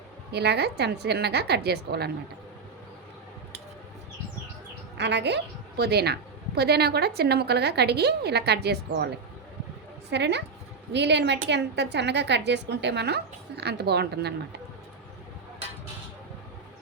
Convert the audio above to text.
ఇలాగా చిన్న చిన్నగా కట్ చేసుకోవాలన్నమాట. అలాగే పుదీనా కూడా చిన్న ముక్కలుగా కడిగి ఇలా కట్ చేసుకోవాలి. సరేనా? వీలైన మట్టికి ఎంత చిన్నగా కట్ చేసుకుంటే మనం అంత బాగుంటుందన్నమాట.